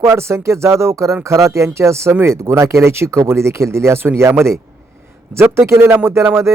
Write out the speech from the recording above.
संकेत जाधव, करण खरात यांच्या समेत गुन्हा केल्याची कबुली देखील दिली असून यामध्ये जप्त केलेल्या मुद्द्यामध्ये.